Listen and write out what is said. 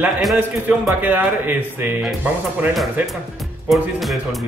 En la descripción va a quedar, vamos a poner la receta por si se les olvidó.